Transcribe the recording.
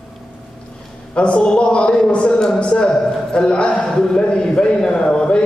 And sallallahu alayhi wa sallam said, Al-ahdu alladhi baynana wa.